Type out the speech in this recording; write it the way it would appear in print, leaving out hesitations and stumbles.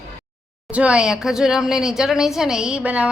જો અહીંયા ખજૂર આમલીની ચટણી છે ને એ બનાવવા.